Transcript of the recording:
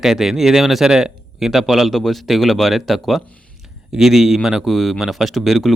అయితే అయింది. ఏదేమైనా సరే మిగతా పొలాలతో పోలిస్తే తెగుల బాధ అయితే తక్కువ. ఇది మనకు మన ఫస్ట్ బెరుకులు.